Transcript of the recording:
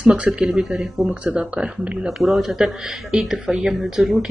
मकसद के लिए भी करें, वो मकसद आपका अल्हम्दुलिल्लाह पूरा हो जाता है। एक दफ़ा ये अमल ज़रूर।